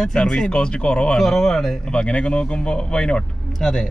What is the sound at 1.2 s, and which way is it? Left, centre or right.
Speech, centre.